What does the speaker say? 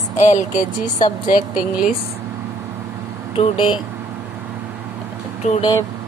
LKG subject English. Today.